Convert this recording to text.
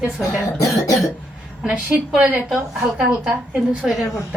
Sweater, মানে শীত পড়ে যেত হালকা হালকা, কিন্তু সোয়েটার পরতাম।